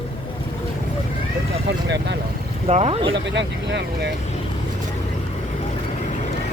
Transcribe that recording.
เราเข้าโรงแรมได้เหรอ ได้ เราไปนั่งที่ข้างหน้าโรงแรม